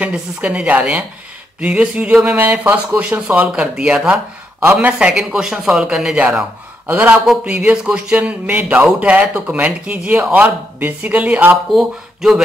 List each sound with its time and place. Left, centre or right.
0.0 s speech: centre
11.7 s speech: centre